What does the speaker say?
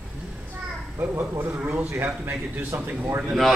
But what are the rules? You have to make it do something more than? No,